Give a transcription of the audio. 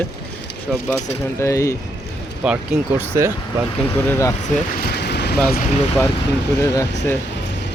সব বাস এখানটায় পার্কিং করছে, পার্কিং করে রাখছে, বাসগুলো পার্কিং করে রাখছে।